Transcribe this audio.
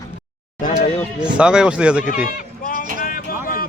सांगा व्यवस्थित याचं किती?